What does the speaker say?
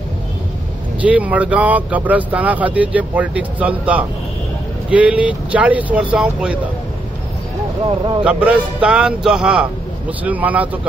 जी मडगांव कब्रस्ताना खातीर जे पॉलिटिक्स चलता गेली 40 वर्सां हांव पळयता. कब्रस्तान जो आहा मुसलमानाचो.